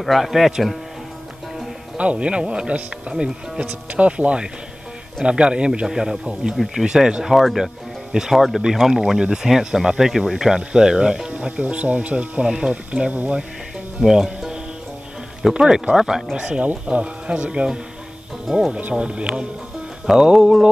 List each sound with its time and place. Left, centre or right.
0.0 s speech: centre
2.0 s a man's voice: right
6.5 s speech: centre
6.8 s speech: centre
11.3 s a man's voice: right
12.4 s speech: centre
13.1 s speech: right
14.0 s speech: centre
16.3 s a man's voice: centre
18.8 s speech: right
19.0 s a man's voice: right